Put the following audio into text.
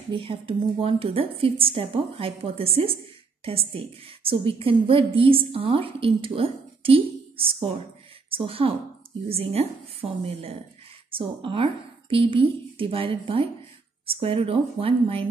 We have to move on to the fifth step of hypothesis testing. So we convert these R into a T score. So how? Using a formula. So RPB divided by square root of 1 minus